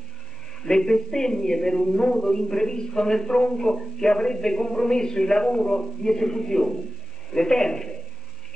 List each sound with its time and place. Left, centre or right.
0.6 s a man's voice: centre